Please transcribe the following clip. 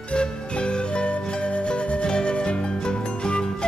(no speech)